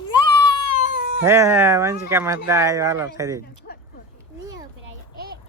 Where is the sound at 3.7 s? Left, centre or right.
Left.